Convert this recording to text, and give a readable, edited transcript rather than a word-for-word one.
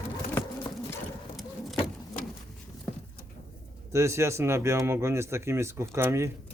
To jest jasny na białym ogonie z takimi skówkami.